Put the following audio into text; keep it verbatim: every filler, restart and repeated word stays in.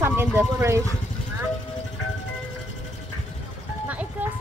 Some in the fridge. 哪一个？